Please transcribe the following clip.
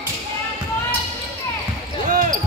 Run!